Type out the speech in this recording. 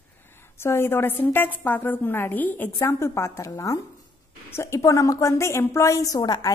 So இதோட syntax பார்க்குறதுக்கு முன்னாடி எக்ஸாம்பிள் பார்த்துடலாம். ஸோ இப்போ நமக்கு வந்து எம்ப்ளாயீஸோட